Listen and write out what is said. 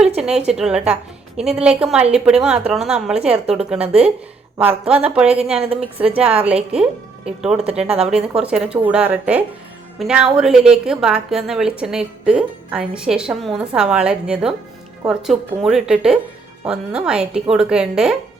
വെളിച്ചെണ്ണ വെച്ചിട്ടുള്ളൂ കേട്ടോ. ഇനി ഇതിലേക്ക് മല്ലിപ്പൊടി മാത്രമാണ് നമ്മൾ ചേർത്ത് കൊടുക്കുന്നത്. വറുത്ത് വന്നപ്പോഴേക്കും ഞാനിത് മിക്സർ ജാറിലേക്ക് ഇട്ട് കൊടുത്തിട്ടുണ്ട്. അതവിടെ നിന്ന് കുറച്ച് നേരം ചൂടാറട്ടെ. പിന്നെ ആ ഉരുളിലേക്ക് ബാക്കി വന്ന വെളിച്ചെണ്ണ ഇട്ട് അതിന് ശേഷം 3 സവാള അരിഞ്ഞതും കുറച്ച് ഉപ്പും കൂടി ഇട്ടിട്ട് ഒന്ന് വഴറ്റി കൊടുക്കേണ്ടത്.